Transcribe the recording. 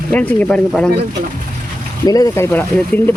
Friends இங்கே பாருங்கள் பழங்கள், மிளகு தக்காளி பழம். இது திண்டு.